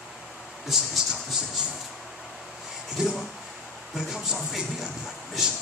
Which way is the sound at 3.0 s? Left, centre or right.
Centre.